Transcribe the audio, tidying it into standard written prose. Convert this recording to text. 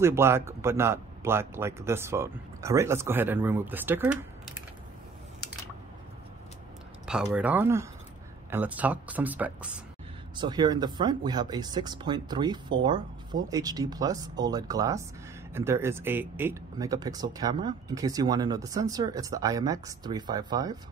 Black, but not black like this phone. All right, let's go ahead and remove the sticker. Power it on, and let's talk some specs. So here in the front, we have a 6.34 Full HD Plus OLED glass, and there is a 8 megapixel camera. In case you want to know the sensor, it's the IMX355.